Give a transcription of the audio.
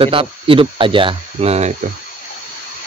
Tetap hidup aja. Nah, itu.